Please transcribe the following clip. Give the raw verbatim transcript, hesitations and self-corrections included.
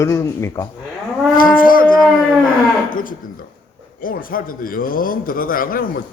열흘입니까? 한 사흘 지나면 거치 빈다. 오늘 사흘 전에 영 들어다. 안 그러면 뭐.